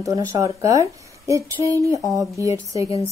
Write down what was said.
Sarkar, a trainee of B.Ed second